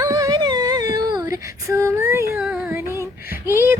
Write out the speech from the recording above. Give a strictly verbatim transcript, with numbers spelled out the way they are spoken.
ஒரு சுமையானேன்.